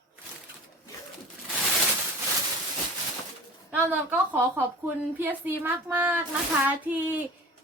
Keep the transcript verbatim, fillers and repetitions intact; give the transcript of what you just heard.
น้องนนก็ขอขอบคุณ พี เอฟ ซี มาก ๆ นะคะที่